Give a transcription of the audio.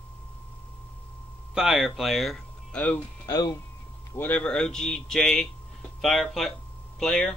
Fire Player, whatever, OGJ Fire Player.